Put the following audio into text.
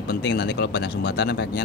Penting nanti kalau banyak sumbatan efeknya.